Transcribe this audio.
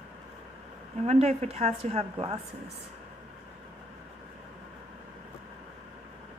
I wonder if it has to have glasses.